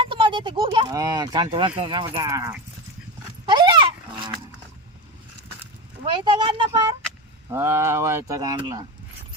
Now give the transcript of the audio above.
तुम्हाला देते गो घ्या. हा, शांत बस, शांत बस. अरे रे. वैताग आणला पार. हा, वैताग आणला.